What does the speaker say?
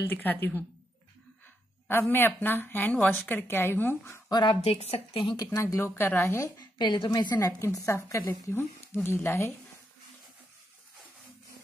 दिखाती हूँ। अब मैं अपना हैंड वॉश करके आई हूँ और आप देख सकते हैं कितना ग्लो कर रहा है। पहले तो मैं इसे नैपकिन से साफ कर लेती हूँ, गीला है।